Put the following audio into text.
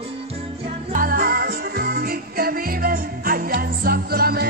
Y que viven allá en Sacramento.